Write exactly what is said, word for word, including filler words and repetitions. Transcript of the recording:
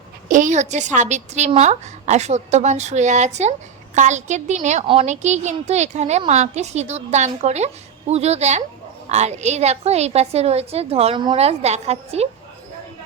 এই হচ্ছে সাবিত্রী মা আর সত্যবান শুয়ে আছেন। কালকের দিনে অনেকেই কিন্তু এখানে মাকে সিঁদুর দান করে পুজো দেন। আর এই দেখো, এই পাশে রয়েছে ধর্মরাজ, দেখাচ্ছি।